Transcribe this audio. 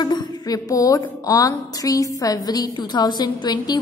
Report on 3 February 2021.